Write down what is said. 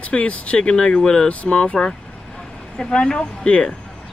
Piece chicken nugget with a small fry. The bundle? Yeah.